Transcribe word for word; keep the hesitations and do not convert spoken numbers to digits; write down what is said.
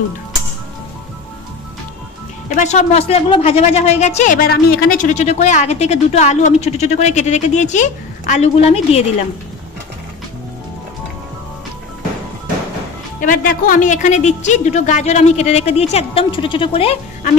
এবার সব মশলাগুলো ভাজা ভাজা হয়ে গেছে। এবার আমি এখানে ছোটো ছোটো করে আগে থেকে দুটো আলু আমি ছোটো ছোটো করে কেটে রেখে দিয়েছি, আলুগুলো আমি দিয়ে দিলাম। এবার দেখো আমি এখানে দিচ্ছি দুটো গাজর আমি কেটে রেখে দিয়েছি একদম ছোটো ছোটো করে আমি।